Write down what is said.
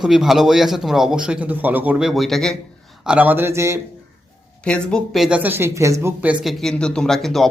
খুবই ভালো বই আছে, তোমরা অবশ্যই কিন্তু ফলো করবে বইটাকে। আর আমাদের যে ফেসবুক পেজ আছে, সেই ফেসবুক পেজকে কিন্তু তোমরা কিন্তু